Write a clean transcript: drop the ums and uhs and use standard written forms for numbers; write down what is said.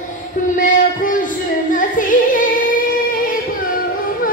मैं खुश नसीब।